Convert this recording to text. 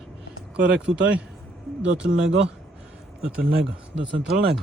Korek tutaj do tylnego, do centralnego.